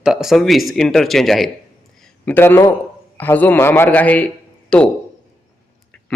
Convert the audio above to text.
26 interchange आहेत. मित्रांनो, हा जो महामार्ग आहे तो.